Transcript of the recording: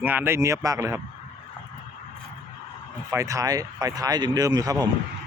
งานได้เนียบมากเลยครับ ไฟท้ายยังเดิมอยู่ครับผม